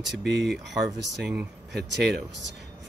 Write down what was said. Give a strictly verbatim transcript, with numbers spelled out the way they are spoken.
To be harvesting potatoes.